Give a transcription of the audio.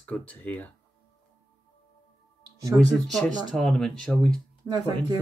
Good to hear. Wizard Chess Tournament, shall we? No, thank you.